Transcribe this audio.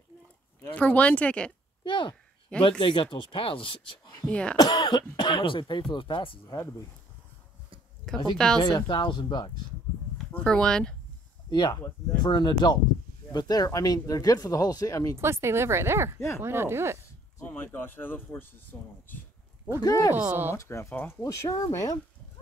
For one ticket. Yeah. Yikes. But they got those passes. Yeah. How much they pay for those passes? It had to be. A couple I think thousand. You pay $1,000. For one? Yeah, for an adult. But they're, I mean, they're good for the whole season. I mean, plus they live right there. Yeah. Why not do it? Oh my gosh, I love horses so much. Well, good. Thank you so much, Grandpa. Well, sure, man.